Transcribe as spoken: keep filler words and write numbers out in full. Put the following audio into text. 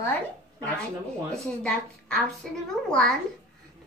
Option number one. This is option number one.